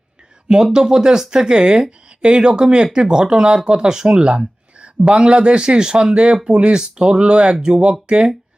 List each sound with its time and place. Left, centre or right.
0.4 s speech: centre